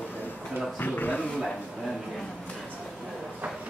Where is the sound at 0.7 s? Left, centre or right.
Left.